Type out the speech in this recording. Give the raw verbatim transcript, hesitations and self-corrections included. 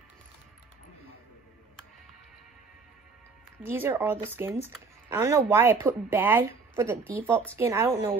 These are all the skins. I don't know why I put bad for the default skin. I don't know.